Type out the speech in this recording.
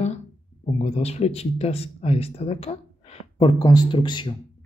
Pongo dos flechitas a esta de acá, por construcción.